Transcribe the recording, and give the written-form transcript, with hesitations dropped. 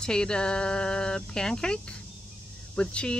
Potato pancake with cheese.